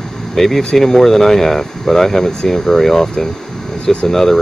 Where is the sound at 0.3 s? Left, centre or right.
Centre.